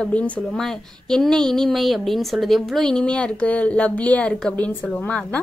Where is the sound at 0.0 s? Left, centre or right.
Centre.